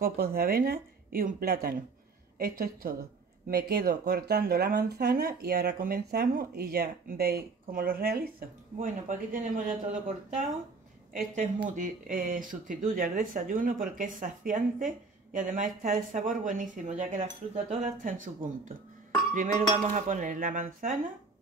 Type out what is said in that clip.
Copos de avena y un plátano. Esto es todo. Me quedo cortando la manzana y ahora comenzamos y ya veis cómo lo realizo. Bueno, pues aquí tenemos ya todo cortado. Este smoothie sustituye al desayuno porque es saciante y además está de sabor buenísimo, ya que la fruta toda está en su punto. Primero vamos a poner la manzana.